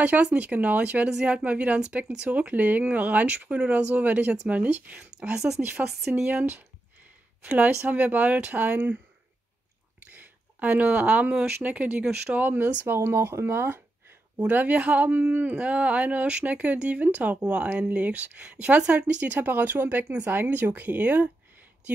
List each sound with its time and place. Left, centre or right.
0.0 s speech: right
5.3 s speech: centre
7.4 s speech: right
10.1 s speech: right
14.4 s speech: right